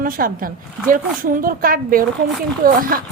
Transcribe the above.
সাবধান, যেরকম সুন্দর কাটবে ওরকম কিন্তু।